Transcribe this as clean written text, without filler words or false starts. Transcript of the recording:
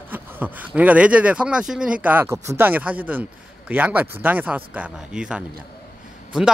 그러니까 내제대 성남 시민이니까 그 분당에 사시던 그 양반이 분당에 살았을 거야 아마 이 이사님이야. 분당.